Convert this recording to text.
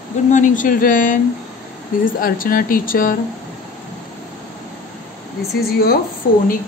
Good morning, children. This is Archana teacher. This is your phonic.